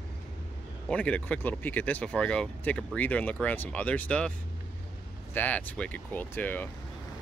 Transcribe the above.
I want to get a quick little peek at this before I go take a breather and look around some other stuff. That's wicked cool too.